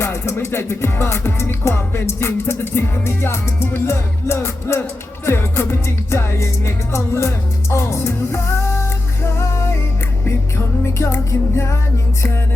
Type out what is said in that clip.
ทำให้ใจเธอคิดมากแต่ที่นี่ความเป็นจริงถ้าจะทิ้งก็ไม่ยากก็พูดว่าเลิกเลิกเลิกเจอคนไม่จริงใจยังไงก็ต้องเลิกอ้อ เธอรักใคร ผิดคนไม่ก็แค่นั้นอย่างเธอ